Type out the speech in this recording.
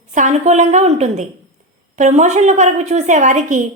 సానుకూలంగా ఉంటుంది. ప్రమోషన్ల కొరకు చూసే వారికి